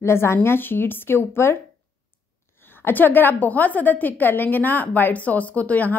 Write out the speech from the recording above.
Lasagne sheets के ऊपर। अच्छा, अगर आप बहुत ज़्यादा थिक कर लेंगे ना वाइट सॉस को तो यहाँ